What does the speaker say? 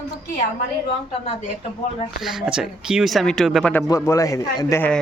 কি আলমারির রংটা না দিয়ে একটা বল রাখছিলাম। আচ্ছা, কি হয়েছে আমি একটু ব্যাপারটা বলা দেখা।